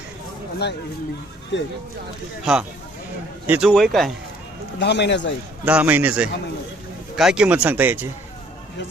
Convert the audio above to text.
नाही, ते. हां, ह्याचं वय काय? 10 महिन्याचा आहे. 10 महिन्याचं आहे. काय किंमत सांगता याची?